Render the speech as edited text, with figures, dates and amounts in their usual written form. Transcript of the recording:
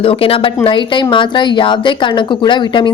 ಓಕೆನಾ? But night time ಮಾತ್ರ ಯಾವುದೇ ಕಾರಣಕ್ಕೂ ಕೂಡ ವಿಟಮಿನ್.